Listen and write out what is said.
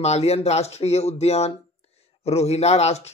Himalayan राष्ट्रीय उद्यान, रोहिला राष्ट्रीय।